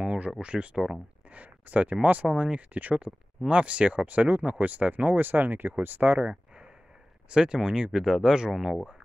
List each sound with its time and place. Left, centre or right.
0.0 s a sound: right
0.4 s speech: right
1.3 s speech: right
2.2 s speech: right
7.2 s speech: centre